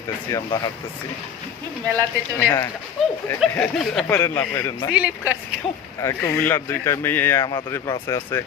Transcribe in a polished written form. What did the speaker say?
আমরা হাঁটতেছি। মেলাতে চলে হ্যাঁ, পারেন না, পারেন না। স্লিপ কাটছে। কুমিল্লার দুইটা মেয়ে আমাদের পাশে আছে।